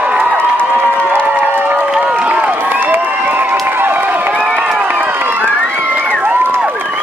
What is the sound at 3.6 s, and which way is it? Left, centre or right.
Crowd, right.